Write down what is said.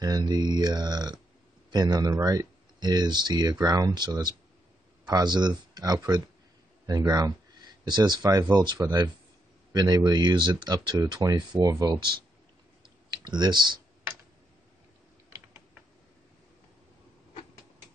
And the pin on the right is the ground, so that's positive output and ground. It says 5 volts, but I've been able to use it up to 24 volts. This.